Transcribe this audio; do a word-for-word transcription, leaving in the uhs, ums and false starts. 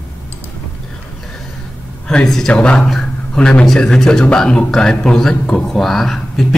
Hey, xin chào các bạn. Hôm nay mình sẽ giới thiệu cho bạn một cái project của khóa pê hát pê.